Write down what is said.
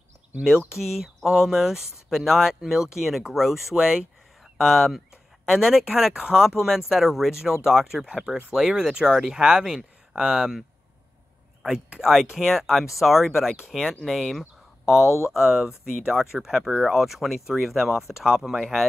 Milky almost, but not milky in a gross way. And then it kind of complements that original Dr. Pepper flavor that you're already having. I can't, I'm sorry, but I can't name all of the Dr. Pepper, all 23 of them off the top of my head.